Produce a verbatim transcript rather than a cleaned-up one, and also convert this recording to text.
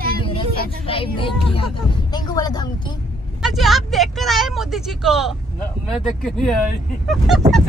Subscribe नहीं किया तो इनको बोला धमकी। जी आप देख कर आए मोदी जी को? ना, मैं देख के नहीं आई।